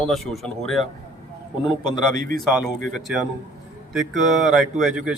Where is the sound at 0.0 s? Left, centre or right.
Centre.